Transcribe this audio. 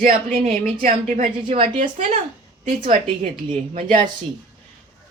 जी आपली नेहमीची आमटी भाजीची वाटी असते ना, तीच वाटी घेतली आहे, म्हणजे अशी.